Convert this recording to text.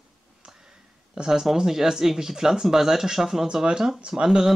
Das heißt, man muss nicht erst irgendwelche Pflanzen beiseite schaffen und so weiter. Zum anderen